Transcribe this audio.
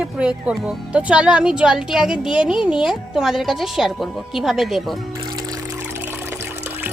প্রয়োগ করব। তো চলো আমি জলটি আগে দিয়ে নিই, নিয়ে তোমাদের কাছে শেয়ার করব কিভাবে দেব।